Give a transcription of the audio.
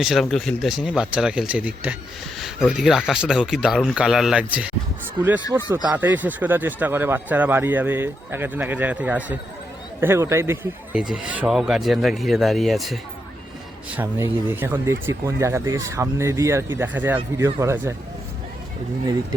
সেরকম কেউ খেলতে আসেনি, বাচ্চারা খেলছে এদিকটায়। আর ওইদিকের আকাশটা দেখো কি দারুণ কালার লাগছে। স্কুলের স্পোর্টস তো তাড়াতাড়ি শেষ করে দেওয়ার চেষ্টা করে, বাচ্চারা বাড়ি যাবে, এক একজন এক এক জায়গা থেকে আসে। যাই হোক, ওটাই দেখি। এই যে সব গার্জিয়ানরা ঘিরে দাঁড়িয়ে আছে, সামনে গিয়ে দেখি। এখন দেখছি কোন জায়গা থেকে সামনে দিয়ে আর কি দেখা যায় আর ভিডিও করা যায়। এই জন্য এদিকটা।